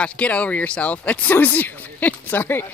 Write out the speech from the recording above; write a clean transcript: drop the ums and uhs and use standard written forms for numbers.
Gosh, get over yourself. That's so stupid. Sorry.